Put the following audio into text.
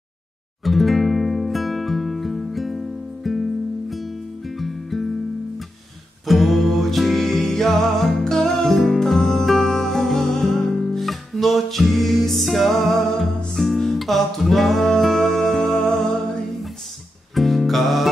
Podia cantar notícias atuais.